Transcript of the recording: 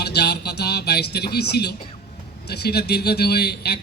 যাওয়ার কথা 22 তারিখেই ছিল, তো সেটা দীর্ঘদিন হয়ে এক।